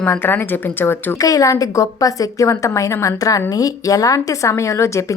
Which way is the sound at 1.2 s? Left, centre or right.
Left.